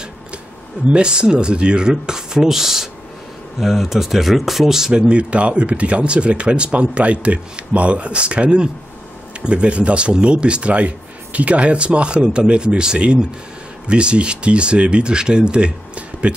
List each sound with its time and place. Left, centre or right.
0.9 s a man's voice: centre
5.0 s speech: right